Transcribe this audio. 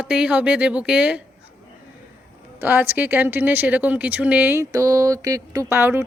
হবে দেবুকে। তো আজকে ক্যান্টিনে সেরকম কিছু নেই, তো ওকে একটু পাউরুটি।